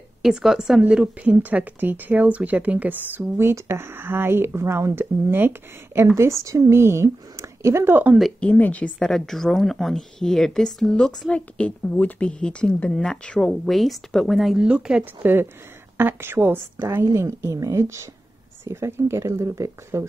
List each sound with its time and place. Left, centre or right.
0.2 s speech: centre; by 5.5 s right
6.1 s speech: right
8.4 s a woman's voice: left
9.0 s speech: centre
14.6 s speech: centre
15.2 s speech: right
17.0 s a woman's voice: right